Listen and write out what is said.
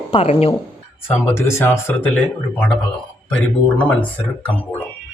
പറഞ്ഞു. സാമ്പത്തിക ശാസ്ത്രത്തിലെ ഒരു പാഠഭാഗം പരിപൂർണ മത്സര കമ്പോളം.